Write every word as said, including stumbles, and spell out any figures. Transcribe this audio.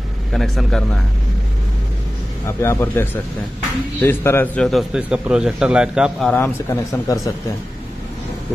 Connection करना है। आप यहाँ पर देख सकते हैं। तो इस तरह जो है दोस्तों इसका प्रोजेक्टर लाइट का आप आराम से कनेक्शन कर सकते हैं।